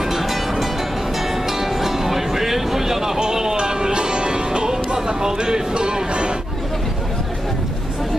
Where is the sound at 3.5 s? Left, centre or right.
Right.